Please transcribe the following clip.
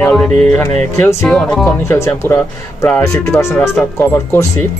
Already এখানে খেলছি, অনেকক্ষণই খেলছি, আমি পুরো প্রায় 50% রাস্তা কভার করছি।